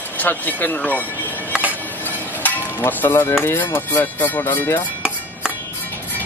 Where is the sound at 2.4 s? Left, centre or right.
Left.